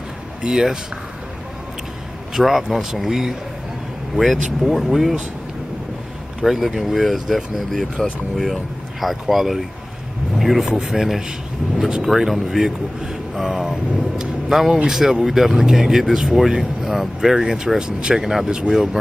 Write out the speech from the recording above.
ES dropped on some WedsSport wheels. Great looking wheels, definitely a custom wheel, high quality, beautiful finish, looks great on the vehicle. Not one we sell, but we definitely can get this for you. Very interested in checking out this wheel.